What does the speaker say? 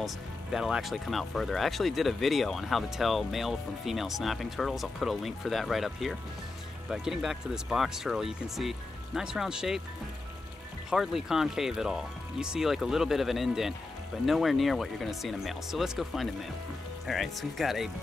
That'll actually come out further. I actually did a video on how to tell male from female snapping turtles. I'll put a link for that right up here. But getting back to this box turtle, you can see nice round shape, hardly concave at all. You see like a little bit of an indent, but nowhere near what you're gonna see in a male. So let's go find a male. All right, so we've got a